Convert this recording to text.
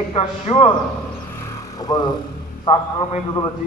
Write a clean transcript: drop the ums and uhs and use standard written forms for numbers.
ඒක ෂුවර්. ඔබ සාක්‍රමේන්තු තුළ.